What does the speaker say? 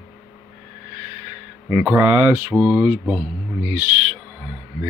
When Christ was born, he saw